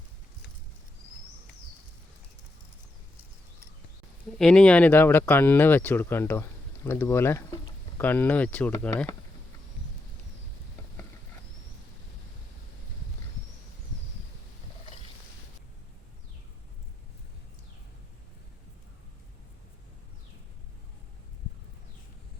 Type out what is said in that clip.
ഇനി ഞാനിതാ ഇവിടെ കണ്ണ് വെച്ച് കൊടുക്കാം കേട്ടോ. ഇതുപോലെ കണ്ണ് വെച്ച് കൊടുക്കണേ.